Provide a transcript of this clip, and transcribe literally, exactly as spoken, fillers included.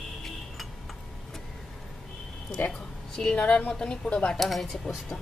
দেখো শিলনোড়ার মতনই পুরো বাটা হয়েছে পোস্ত।